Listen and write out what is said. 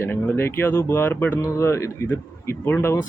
ജനങ്ങളിലേക്ക് അത് ഉപകാരപ്പെടുന്നത് ഇത് ഇപ്പോഴുണ്ടാകുന്ന.